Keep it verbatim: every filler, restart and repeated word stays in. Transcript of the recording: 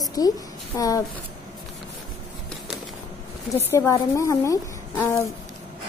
जिसकी जिसके बारे में हमें।